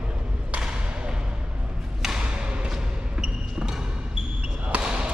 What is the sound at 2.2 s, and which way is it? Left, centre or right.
Thump, right.